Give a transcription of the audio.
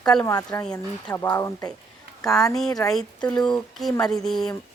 మొక్కలు మాత్రం ఎంత బాగుంటాయి. కానీ రైతులకి మరి ఇది.